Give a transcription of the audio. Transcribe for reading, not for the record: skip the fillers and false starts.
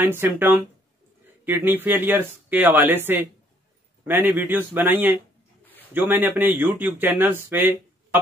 Symptom, kidney failures के हवाले से मैंने वीडियोस बनाई हैं, जो मैंने अपने यूट्यूब चैनल्स पे।